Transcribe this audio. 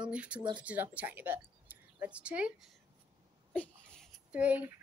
Only have to lift it up a tiny bit. That's 2, 3.